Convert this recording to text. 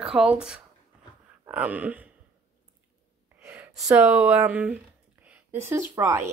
Called. This is Ryan.